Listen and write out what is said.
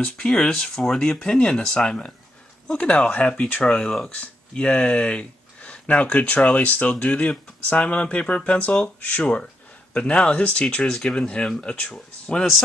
His peers for the opinion assignment. Look at how happy Charlie looks. Yay! Now, could Charlie still do the assignment on paper or pencil? Sure. But now his teacher has given him a choice. When a